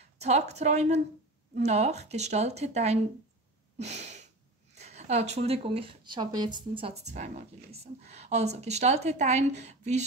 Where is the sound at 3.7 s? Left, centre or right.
Right.